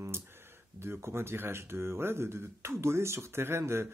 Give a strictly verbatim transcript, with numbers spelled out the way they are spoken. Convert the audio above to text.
de comment dirais-je, de, voilà, de, de, de tout donner sur terrain. De,